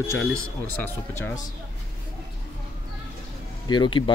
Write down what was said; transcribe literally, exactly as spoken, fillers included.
चालीस और सात सौ पचास। गेरों की।